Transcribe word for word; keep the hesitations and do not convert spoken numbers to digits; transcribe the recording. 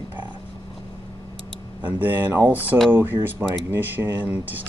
Path. And then also here's my ignition, just